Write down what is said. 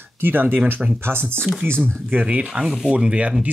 die dann dementsprechend passend zu diesem Gerät angeboten werden.